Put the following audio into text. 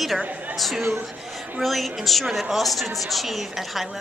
Leader to really ensure that all students achieve at high levels.